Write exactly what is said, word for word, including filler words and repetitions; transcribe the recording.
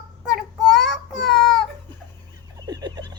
Coco.